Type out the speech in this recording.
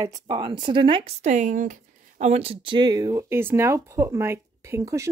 On. So the next thing I want to do is now put my pincushion.